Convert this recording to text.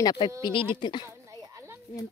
Napay pinidit na. Yan.